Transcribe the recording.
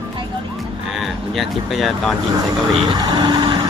คุณย่าทิพย์ก็จะตอนหญิงไทยเกาหลี